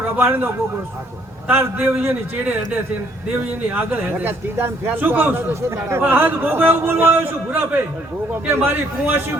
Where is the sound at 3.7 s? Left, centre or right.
Right.